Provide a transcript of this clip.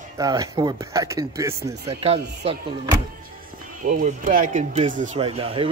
All right, we're back in business. That kind of sucked a little bit. Well, we're back in business right now. Here